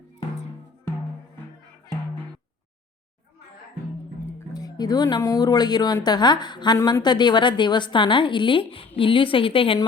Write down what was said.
ಇದು ನಮ್ಮ ಊರೊಳಗಿರುವಂತಹ ಹನುಮಂತ ದೇವರ ದೇವಸ್ಥಾನ. ಇಲ್ಲಿಯೂ ಸಹಿತ.